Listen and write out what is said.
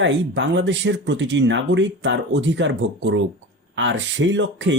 তাই বাংলাদেশের প্রতিটি নাগরিক তার অধিকার ভোগ করুক, আর সেই লক্ষ্যেই।